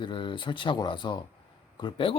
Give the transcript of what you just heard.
를 설치하고 나서 그걸 백업.